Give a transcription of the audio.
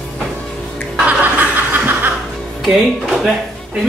Okay, let